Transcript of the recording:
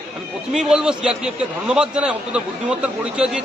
আমি প্রথমেই বলবো সিআরপিএফকে ধন্যবাদ জানাই, অত্যন্ত বুদ্ধিমত্তার পরিচয় দিয়েছে।